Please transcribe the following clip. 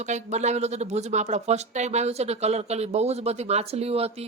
કંઈક બનાવેલું હતું ને ભુજમાં આપણા ફર્સ્ટ ટાઈમ આવ્યું છે ને કલર કલર બહુ જ બધી માછલીઓ હતી.